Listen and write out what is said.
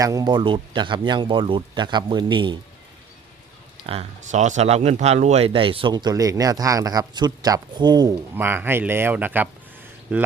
ยังบ่หลุดนะครับยังบ่หลุดนะครับมือนี้สอสลับเงินผ้ารวยได้ส่งตัวเลขแนวทางนะครับ ชุดจับคู่มาให้แล้วนะครับ